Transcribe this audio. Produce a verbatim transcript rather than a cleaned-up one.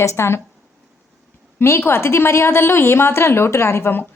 చేస్తాను. మీకు అతిథి మర్యాదల్లో ఏమాత్రం లోటు రానివ్వము.